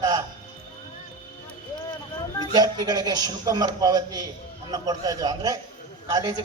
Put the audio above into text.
ವಿದ್ಯಾರ್ಥಿಗಳಿಗೆ ಶುಲ್ಕ ಮರುಪಾವತಿ ಅನ್ನು ಕೊಡ್ತಾ ಇದ್ವಿ. ಅಂದ್ರೆ ಕಾಲೇಜು.